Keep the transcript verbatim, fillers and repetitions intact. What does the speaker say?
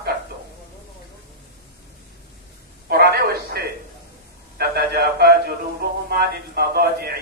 কাটতো। কোরআনেও এসেছে, তাতাজাফা জুনুবুহুম আনিল মাদাজি'i।